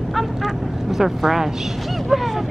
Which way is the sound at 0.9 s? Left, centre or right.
Centre.